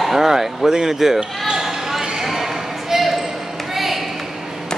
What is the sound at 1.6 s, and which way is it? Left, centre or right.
Basketball bounce, centre.